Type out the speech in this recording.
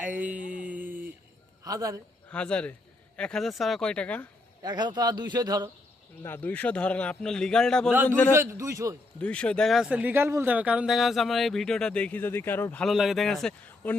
এই হাজারে। হাজারে। 1000 চারা কয় টাকা? 1000 টাকা 200 ধরো। না, 200 ধরে না, আপনার লিগালটা বলবেন। 200। 200 দেখা যাচ্ছে লিগাল বলতে হবে, কারণ দেখা যাচ্ছে আমার এই ভিডিওটা দেখি যদি কারোর ভালো লাগে, দেখা যাচ্ছে।